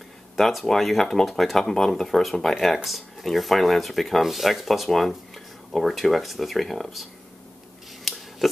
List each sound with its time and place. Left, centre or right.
0.4 s speech: centre
8.0 s scissors: centre